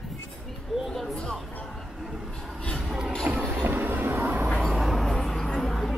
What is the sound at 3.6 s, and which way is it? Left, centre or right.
Train, right.